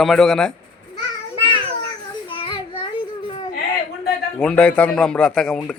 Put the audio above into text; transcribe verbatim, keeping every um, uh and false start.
ಮಾಡಿ ಹೋಗೋಣ. ಉಂಡಾಯ್ತು ಅಂದ್ಬಿಡಮ್ ಬಿಡು, ಅತ್ತಾಗ ಉಂಡು.